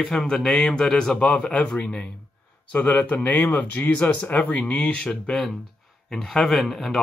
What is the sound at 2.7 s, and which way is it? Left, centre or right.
Speech, left.